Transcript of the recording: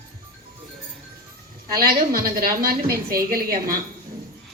అలాగే మన గ్రామాన్ని మేము చేయగలిగామా?